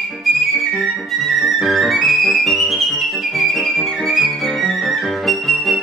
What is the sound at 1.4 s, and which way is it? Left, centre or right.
Music, centre.